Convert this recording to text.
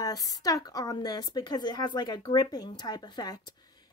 stuck on this because it has like a gripping type effect.